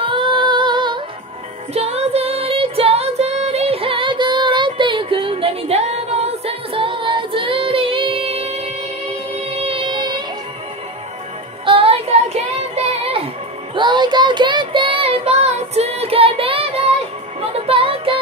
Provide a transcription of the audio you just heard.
上手に上手にはぐれてゆく。涙も誘わずに追いかけて追いかけてもつかめないものばか。